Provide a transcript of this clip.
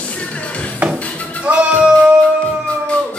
Oh!